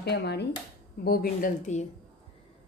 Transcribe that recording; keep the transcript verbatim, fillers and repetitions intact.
पे हमारी बोबिन डलती है।